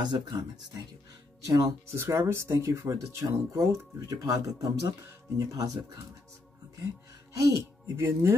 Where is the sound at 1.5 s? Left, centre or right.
Right.